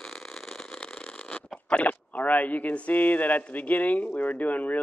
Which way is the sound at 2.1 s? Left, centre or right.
Left.